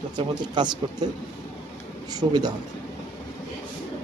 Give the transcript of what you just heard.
যাতে আমাদের কাজ করতে সুবিধা হয়।